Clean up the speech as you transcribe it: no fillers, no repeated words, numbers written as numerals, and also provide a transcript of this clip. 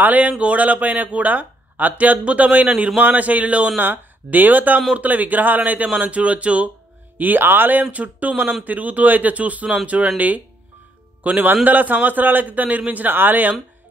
ఆలయం గోడలపైన కూడా అత్యద్భుతమైన నిర్మాణ శైలిలో ఉన్న దేవతామూర్తుల విగ్రహాలను అయితే మనం చూడొచ్చు. ఈ ఆలయం చుట్టూ మనం తిరుగుతూ అయితే చూస్తున్నాం చూడండి. కొన్ని వందల సంవత్సరాల క్రితం నిర్మించిన ఆలయం.